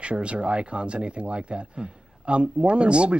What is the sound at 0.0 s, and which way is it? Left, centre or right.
Speech, right.